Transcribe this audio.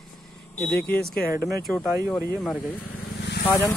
ये देखिए, इसके हेड में चोट आई और ये मर गई। आज हम।